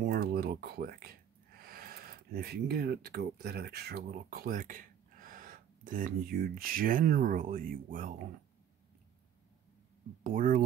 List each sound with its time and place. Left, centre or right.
0.1 s speech: right
10.2 s speech: right